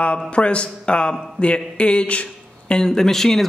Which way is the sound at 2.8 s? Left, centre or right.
Centre.